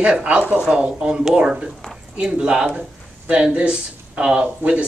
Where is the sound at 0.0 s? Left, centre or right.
Centre.